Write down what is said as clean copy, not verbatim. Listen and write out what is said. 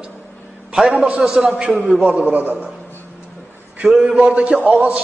Payg'ambar sollallohu alayhi vasallam kulib yubordi, birodarlar. Kulib yubordiki, og'iz.